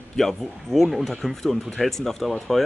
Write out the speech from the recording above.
Ja, Wohnunterkünfte und Hotels sind auf Dauer teuer.